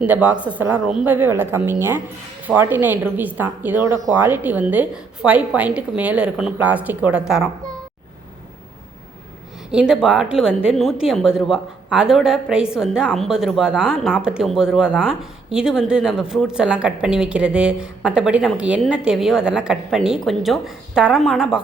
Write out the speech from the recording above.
இந்த பாக்ஸஸ் எல்லாம் ரொம்பவே விலை கம்மிங்க. 49 ருபீஸ் தான். இதோட குவாலிட்டி வந்து 5 பாயிண்ட்டுக்கு மேலே இருக்கணும் பிளாஸ்டிக்கோட தரம். இந்த பாட்டில் வந்து 150 ரூபா. அதோட ப்ரைஸ் வந்து 50 ரூபா தான், 49 ரூபா தான். இது வந்து நம்ம ஃப்ரூட்ஸ் எல்லாம் கட் பண்ணி வைக்கிறது, மற்றபடி நமக்கு என்ன தேவையோ அதெல்லாம் கட் பண்ணி கொஞ்சம் தரமான பாக்ஸ்.